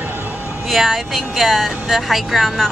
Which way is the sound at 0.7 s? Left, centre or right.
Centre.